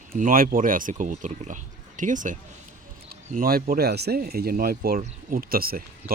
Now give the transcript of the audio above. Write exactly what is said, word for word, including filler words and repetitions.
নয় পরে আছে কবুতরগুলা, ঠিক আছে, নয় পরে আছে, এই যে নয় পর উঠতেছে।